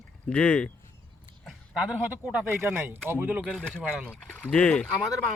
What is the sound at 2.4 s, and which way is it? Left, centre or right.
Speech, right.